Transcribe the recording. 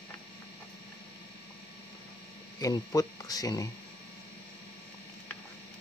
Input ke sini.